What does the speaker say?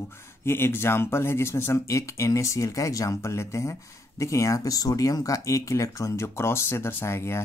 ये एग्जाम्पल है जिसमें से हम एक NaCl का एग्जाम्पल लेते हैं। देखिए यहाँ पे सोडियम का एक इलेक्ट्रॉन जो क्रॉस से दर्शाया गया।